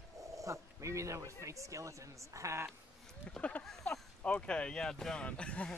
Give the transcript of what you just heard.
Huh, maybe there were fake skeletons. Okay, yeah, John.